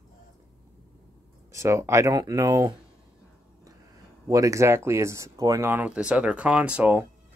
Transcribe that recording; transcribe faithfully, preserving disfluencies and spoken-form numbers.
So I don't know what exactly is going on with this other console.